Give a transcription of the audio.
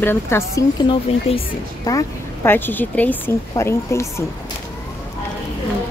Lembrando que tá 5,95, tá? Parte de 3, 5,45.